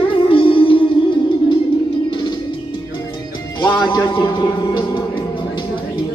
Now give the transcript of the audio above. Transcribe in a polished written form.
我就是。